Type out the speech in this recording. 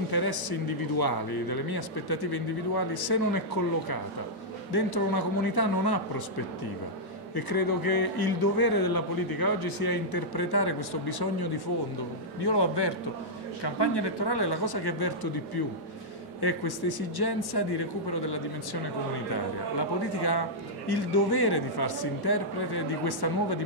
Interessi individuali, delle mie aspettative individuali, se non è collocata dentro una comunità non ha prospettiva. E credo che il dovere della politica oggi sia interpretare questo bisogno di fondo. Io lo avverto, campagna elettorale è la cosa che avverto di più, è questa esigenza di recupero della dimensione comunitaria. La politica ha il dovere di farsi interprete di questa nuova dimensione.